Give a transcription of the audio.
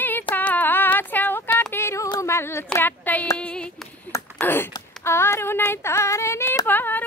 छ छेउकाटी रुमाल च्याट्टै। अरू नै तर्नी।